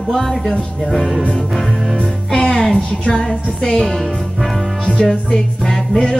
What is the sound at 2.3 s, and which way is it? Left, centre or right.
Music, centre.